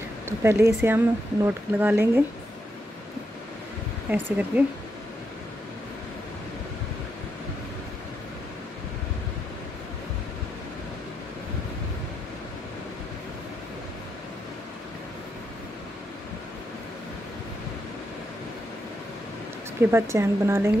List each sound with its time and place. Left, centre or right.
0.4 s speech: centre
4.1 s speech: centre
19.8 s speech: centre